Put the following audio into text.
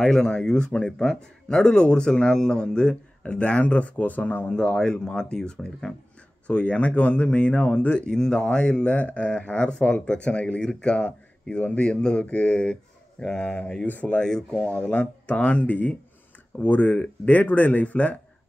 ஆயிலை நான் யூஸ் பண்ணியிருப்பேன். நடுவில் ஒரு சில நேரத்தில் வந்து டேண்ட்ரஃப் கோசம் நான் வந்து ஆயில் மாற்றி யூஸ் பண்ணியிருக்கேன். ஸோ எனக்கு வந்து மெயினாக வந்து இந்த ஆயிலில் ஹேர் ஃபால் பிரச்சனைகள் இருக்கா, இது வந்து எந்த அளவுக்கு யூஸ்ஃபுல்லாக இருக்கும், அதெல்லாம் தாண்டி ஒரு day to day லைஃப்பில்.